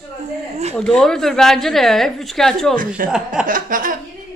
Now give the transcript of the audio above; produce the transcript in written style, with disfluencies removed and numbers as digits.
O doğrudur bence de. Hep üçkağıtçı olmuşlar.